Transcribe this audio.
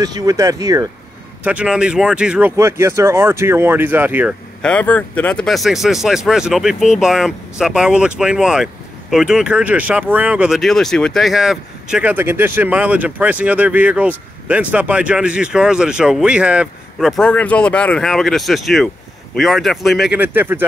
Assist you with that here. Touching on these warranties real quick, yes, there are 2-year warranties out here. However, they're not the best thing since sliced bread, so don't be fooled by them. Stop by, we'll explain why. But we do encourage you to shop around, go to the dealer, see what they have, check out the condition, mileage, and pricing of their vehicles. Then stop by Johnny's Used Cars, let us show what we have, what our program's all about, and how we can assist you. We are definitely making a difference.